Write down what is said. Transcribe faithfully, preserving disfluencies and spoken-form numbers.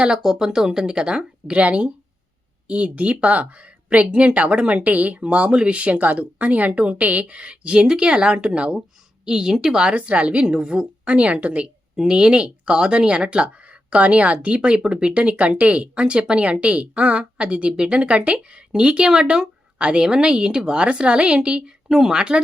చాలా కోపంతో ఉంటుంది కదా. గ్రానీ, ఈ దీప ప్రెగ్నెంట్ అవ్వడం అంటే మామూలు విషయం కాదు అని అంటూ ఉంటే, ఎందుకే అలా అంటున్నావు? ఈ ఇంటి వారసురాలివి నువ్వు అని అంటుంది. నేనే కాదని అనట్లా, కానీ ఆ దీప ఇప్పుడు బిడ్డని కంటే అని చెప్పని అంటే, ఆ అది ద బిడ్డని కంటే నీకేం అడ్డం? అదేమన్నా ఈ ఇంటి వారసురాలా ఏంటి? నువ్వు మాట్లాడు.